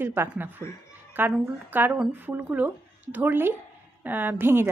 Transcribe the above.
পাখনা ফুল, কারণ ফুলগুলো ধরলেই ভেঙে।